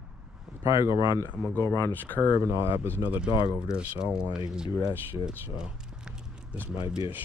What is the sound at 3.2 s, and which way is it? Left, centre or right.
Speech, right.